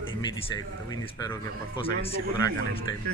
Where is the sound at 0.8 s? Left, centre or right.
Centre.